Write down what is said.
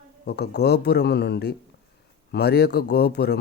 ఒక గోపురము నుండి మరి ఒక గోపురం.